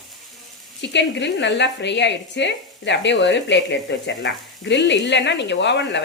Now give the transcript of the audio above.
Chicken grill நல்லா fry ஆயிடுச்சு. இதை அப்படியே ஒரு பிளேட்டில் எடுத்து வச்சிடலாம். கிரில் இல்லைன்னா நீங்கள் ஓவனில்.